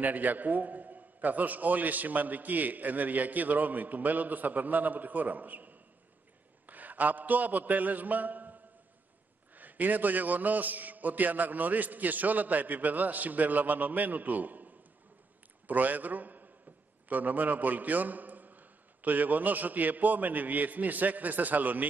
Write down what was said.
Ενεργειακού, καθώς όλοι οι σημαντικοί ενεργειακοί δρόμοι του μέλλοντος θα περνάνε από τη χώρα μας. Απτό αποτέλεσμα είναι το γεγονός ότι αναγνωρίστηκε σε όλα τα επίπεδα, συμπεριλαμβανομένου του Προέδρου των Ηνωμένων Πολιτειών, το γεγονός ότι η επόμενη Διεθνής Έκθεση Θεσσαλονίκης.